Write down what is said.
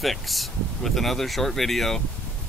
Fix with another short video.